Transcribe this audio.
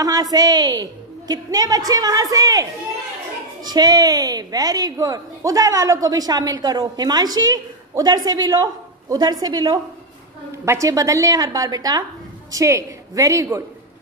वहां से कितने बच्चे? वहां से 6। Very good. उधर वालों को भी शामिल करो। हिमांशी उधर से भी लो, उधर से भी लो। बच्चे बदलने हैं हर बार बेटा। 6, very good.